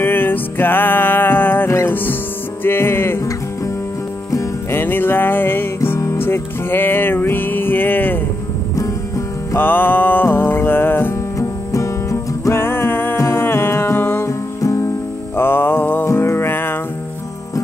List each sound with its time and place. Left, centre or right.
0.0 s music: left
4.3 s music: left
4.7 s music: left
9.6 s music: left
11.3 s music: left
14.6 s music: left
15.3 s music: left